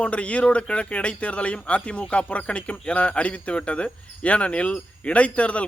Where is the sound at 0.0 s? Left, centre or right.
Left.